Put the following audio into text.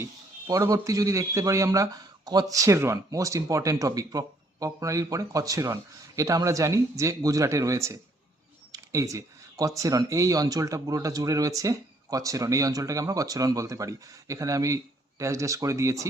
পরবর্তী যদি দেখতে পারি আমরা কচ্ছের রণ, most important topic, পক প্রণালীর পরে কচ্ছের রণ, এটা আমরা জানি যে গুজরাটে রয়েছে। এই যে কচ্ছের রণ, এই অঞ্চলটা পুরোটা জুড়ে রয়েছে কচ্ছের রণ, এই অঞ্চলটাকে আমরা কচ্ছের রণ বলতে পারি। এখানে আমি ড্যাশ ড্যাশ করে দিয়েছি।